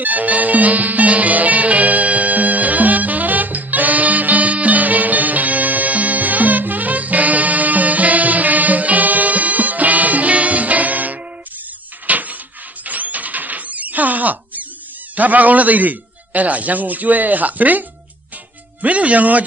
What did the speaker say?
ဟာဟာဒါဘာကောင်လဲသိသေး။ အဲ့ဒါရန်ကုန်ကျွဲဟာ။ ဟင်မင်းတို့ရန်ကုန်က